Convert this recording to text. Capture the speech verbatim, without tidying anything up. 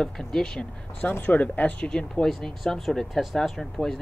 Condition, some sort of estrogen poisoning, some sort of testosterone poisoning.